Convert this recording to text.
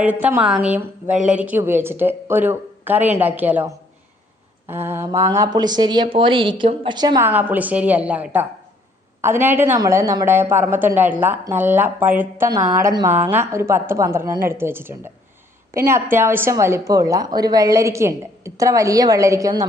പഴുത്ത മാങ്ങയും വെള്ളരിക്കയും ഉപയോഗിച്ചിട്ട് ഒരു കറി ഉണ്ടാക്കിയാലോ? മാങ്ങാ പുളിശ്ശേരിയെ പോലെ ഇരിക്കും, പക്ഷേ മാങ്ങാ പുളിശ്ശേരി അല്ല കേട്ടോ. അതിനായിട്ട് നമ്മൾ നമ്മുടെ പറമ്പത്തുണ്ടായിട്ടുള്ള നല്ല പഴുത്ത നാടൻ മാങ്ങ ഒരു 10-12 എടുത്ത് വെച്ചിട്ടുണ്ട്. പിന്നെ അത്യാവശ്യം വലിപ്പമുള്ള ഒരു വെള്ളരിക്കയുണ്ട്. ഇത്ര വലിയ വെള്ളരിക്കയൊന്നും.